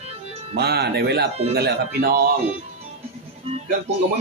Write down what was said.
มาได้เวลาปรุงกันแล้วครับพี่น้อง เครื่องปรุงก็บ่